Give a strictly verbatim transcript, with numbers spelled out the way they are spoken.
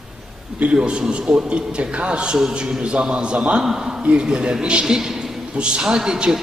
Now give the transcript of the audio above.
Biliyorsunuz o itteka sözcüğünü zaman zaman irdelemiştik. Bu sadece